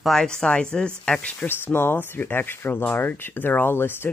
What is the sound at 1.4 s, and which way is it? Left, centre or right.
Speech, left.